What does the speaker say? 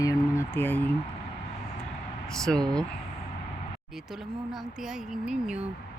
Ngayon, mga tiyaying. So, dito lang muna ang tiyaying ninyo.